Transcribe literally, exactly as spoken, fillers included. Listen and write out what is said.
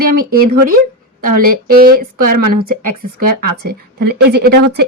আমি এ ধরি, তাহলে এ স্কোয়ার মানে হচ্ছে এক্স স্কোয়ার আছে। তাহলে এই যে এটা হচ্ছে।